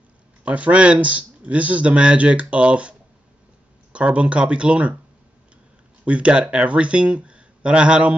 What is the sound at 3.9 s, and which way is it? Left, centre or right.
Speech, right.